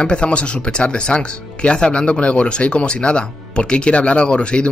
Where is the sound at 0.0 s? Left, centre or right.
Left.